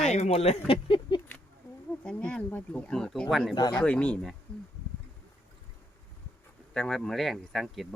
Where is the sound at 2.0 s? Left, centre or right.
Centre.